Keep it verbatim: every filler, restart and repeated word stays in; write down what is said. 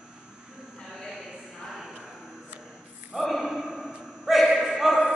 Now we gotta get snotty about who was in it. Moby. Break. Over.